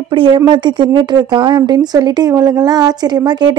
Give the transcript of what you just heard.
இப்படி ஏமாத்தி தின்னுட்டு இருக்கான் அப்படின்னு சொல்லிட்டு இவளுங்கெல்லாம் ஆச்சரியமா கேட்டு.